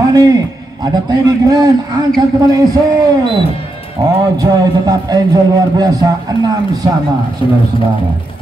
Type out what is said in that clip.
Ada Teddy Grand, angkat kembali Isur. Ojoy tetap enjoy luar biasa, 6 sama saudara-saudara.